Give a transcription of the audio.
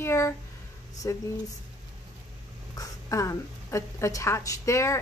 Here. So these attach there.